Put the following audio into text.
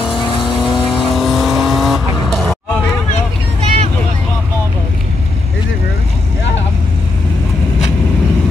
Oh, here we go. Is it really? Yeah.